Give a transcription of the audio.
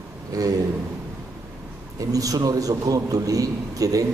E mi sono reso conto lì, chiedendo.